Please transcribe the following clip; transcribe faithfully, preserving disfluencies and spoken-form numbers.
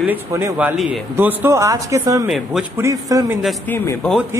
Release होने वाली है। दोस्तों आज के समय में भोजपुरी फिल्म इंडस्ट्री में बहुत ही।